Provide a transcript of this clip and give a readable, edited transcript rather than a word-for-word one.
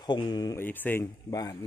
ធុងអីផ្សេងបាទ។